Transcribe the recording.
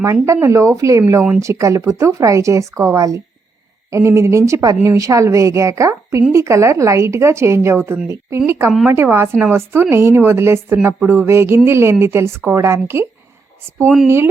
మంటను లో ఫ్లేమ్లో ఉంచి కలుపుతూ ఫ్రై చేసుకోవాలి. 8 నుంచి 10 నిమిషాలు వేగాక పిండి కలర్ లైట్గా చేంజ్ అవుతుంది. పిండి కమ్మటి వాసన వస్తూ నెయ్యిని వదిలేస్తున్నప్పుడు వేగింది లేనిది తెలుసుకోవడానికి స్పూన్ నీళ్లు.